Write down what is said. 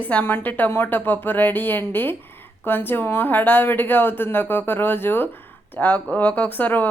చేసామంటే టమోటా పప్పు రెడీ అండి. కొంచెం హడావిడిగా అవుతుంది ఒక్కొక్క రోజు, ఒక్కొక్కసారి.